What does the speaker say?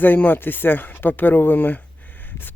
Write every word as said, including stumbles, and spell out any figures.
Займатися паперовими.